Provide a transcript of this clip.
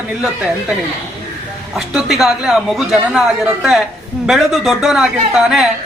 ನಿಲ್ಲುತ್ತೆ ಅಂತ ಹೇಳಿ. ಅಷ್ಟೊತ್ತಿಗಾಗ್ಲೇ ಆ ಮಗು ಜನನ ಆಗಿರುತ್ತೆ, ಬೆಳೆದು ದೊಡ್ಡವನಾಗಿರ್ತಾನೆ.